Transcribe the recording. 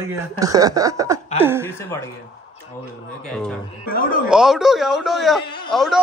गया, फिर से बढ़ गया। आउट हो गया, आउट हो गया, आउट।